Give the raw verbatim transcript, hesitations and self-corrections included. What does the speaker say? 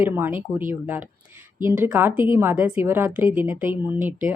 சிவபெருமானே கூறியுள்ளார். இன்று கார்த்திகை மாத சிவராத்திரி தினத்தை முன்னிட்டு.